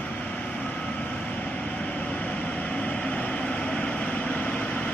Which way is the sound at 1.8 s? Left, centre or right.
Left.